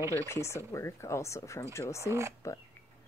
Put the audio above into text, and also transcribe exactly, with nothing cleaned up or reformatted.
Older piece of work also from Josie, but.